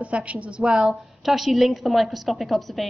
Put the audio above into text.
the sections as well, to actually link the microscopic observations.